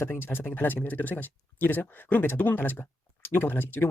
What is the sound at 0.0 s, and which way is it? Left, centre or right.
Speech, left.